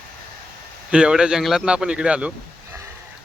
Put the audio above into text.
हे एवढ्या जंगलात ना आपण इकडे आलो.